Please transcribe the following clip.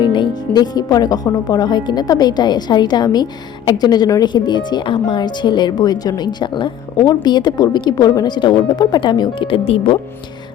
নেই, দেখি পরে কখনো পরা হয় কিনা। তবে এটা শাড়িটা আমি একজনের জন্য রেখে দিয়েছি, আমার ছেলের বউয়ের জন্য ইনশাল্লাহ। ওর বিয়েতে পরবে কি পরবে না সেটা ওর ব্যাপার, বাট আমি ওকে এটা দিব।